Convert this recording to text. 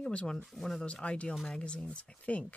It was one of those Ideal magazines, I think.